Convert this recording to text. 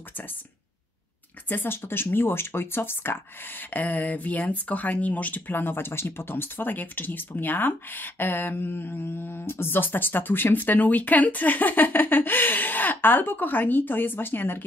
Sukces. Cesarz to też miłość ojcowska, więc kochani, możecie planować właśnie potomstwo, tak jak wcześniej wspomniałam, zostać tatusiem w ten weekend. Albo, kochani, to jest właśnie energia.